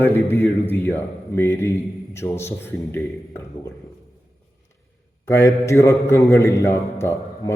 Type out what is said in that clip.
ലിപി എഴുതിയ മേരി ജോസഫിന്റെ കണ്ണുകൾ. കയറ്റിറക്കങ്ങളില്ലാത്ത.